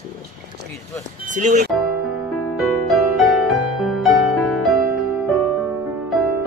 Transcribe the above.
Siliguri.